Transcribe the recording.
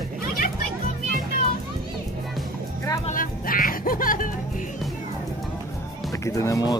Yo ya estoy comiendo. Grábala. Aquí tenemos.